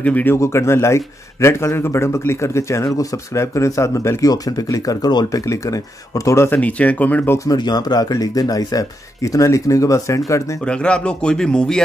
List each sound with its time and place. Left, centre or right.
0.0 s speech: left
0.4 s a man's voice: left
4.3 s a man's voice: left
6.5 s speech: left
7.5 s speech: left
10.6 s speech: centre